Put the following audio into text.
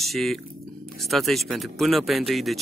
Și stați aici până pe 1 decembrie.